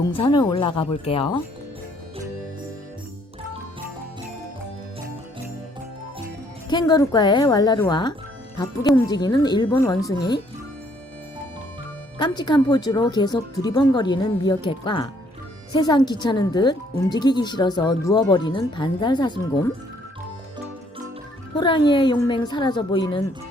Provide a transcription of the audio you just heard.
동산을 올라가 볼게요. 캥거루과의 왈라루와 바쁘게 움직이는 일본 원숭이, 깜찍한 포즈로 계속 두리번거리는 미어캣과 세상 귀찮은 듯 움직이기 싫어서 누워버리는 반달사슴곰, 호랑이의 용맹 사라져 보이는